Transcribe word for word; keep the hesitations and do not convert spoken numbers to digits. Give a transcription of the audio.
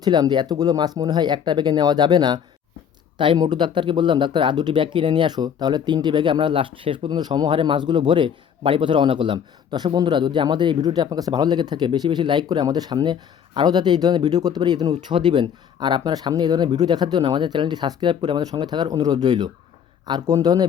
ছিলাম যে এতগুলো মাছ মনে হয় একটা ব্যাগে নেওয়া যাবে না, তাই মোটু ডাক্তারকে বললাম, ডাক্তার আর দুটি ব্যাগ কিনে নিয়ে আসো, তাহলে তিনটি ব্যাগে আমরা লাস্ট শেষ পর্যন্ত সমহারে মাছগুলো ভরে বাড়ি পথে রওনা করলাম। দর্শক বন্ধুরা, যদি আমাদের এই ভিডিওটি আপনার কাছে ভালো লেগে থাকে, বেশি বেশি লাইক করে আমাদের সামনে আরও যাতে এই ধরনের ভিডিও করতে পারি এই ধরনের উৎসাহ দিবেন। আর আপনারা সামনে এই ধরনের ভিডিও দেখার জন্য আমাদের চ্যানেলটি সাবস্ক্রাইব করে আমাদের সঙ্গে থাকার অনুরোধ রইল। আর কোন ধরনের